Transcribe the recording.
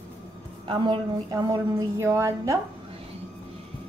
አሞልሙየዋለሁ።